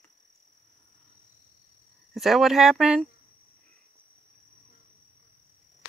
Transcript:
Is that what happened?